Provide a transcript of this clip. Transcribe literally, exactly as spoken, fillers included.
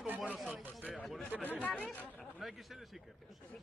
Con buenos ojos, ¿eh? A buenos ojos. Una X L sí que.